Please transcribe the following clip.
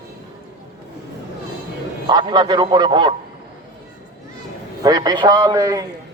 8 লাখের উপরে ভোট। এই বিশাল এই